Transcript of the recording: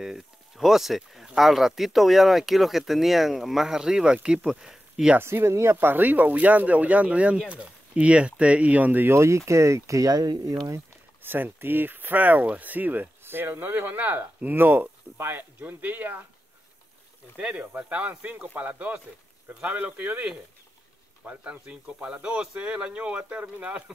José. Al ratito aullaron aquí los que tenían más arriba, aquí pues, y así venía para arriba, aullando, aullando, aullando. Y donde yo oí que ya iba ahí, sentí feo, así, ve. Pero no dijo nada. No. Vaya, yo un día, en serio, faltaban 5 para las 12. Pero ¿sabe lo que yo dije? Faltan 5 para las 12, el año va a terminar.